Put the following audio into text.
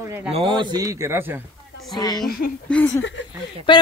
No, sí, que gracias. Sí. Pero